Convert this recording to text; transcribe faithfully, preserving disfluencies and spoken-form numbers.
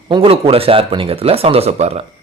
உங்களுக்கு கூட ஷேர் பண்ணிக்கிறதுல சந்தோஷப்படுறேன்.